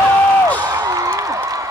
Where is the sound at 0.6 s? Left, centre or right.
Right.